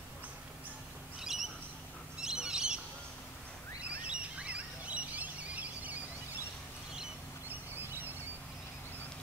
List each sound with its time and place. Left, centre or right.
1.2 s bird: centre
4.1 s bird: centre
7.4 s a sound: right